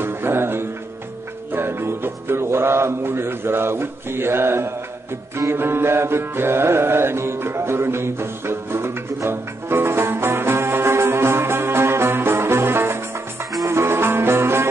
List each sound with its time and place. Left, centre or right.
0.0 s music: right